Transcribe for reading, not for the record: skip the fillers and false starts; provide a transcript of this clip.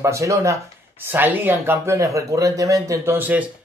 Barcelona, salían campeones recurrentemente, entonces.